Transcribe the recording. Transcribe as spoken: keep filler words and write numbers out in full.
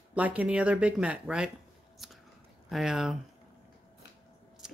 Like any other Big Mac, right? I uh,